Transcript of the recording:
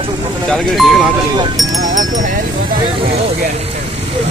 चल के ठीक ना चलेगा।